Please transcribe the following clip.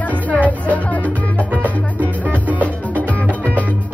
Стесняемся.